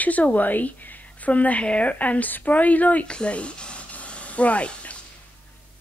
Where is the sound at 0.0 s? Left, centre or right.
Left.